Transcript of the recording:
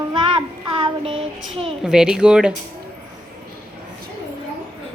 જવાબ આવડે છે. Very good.